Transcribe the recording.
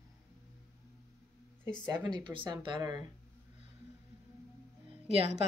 Say 70% better. Yeah, about.